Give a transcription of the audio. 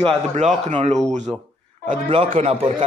Io AdBlock non lo uso. AdBlock è una porcata.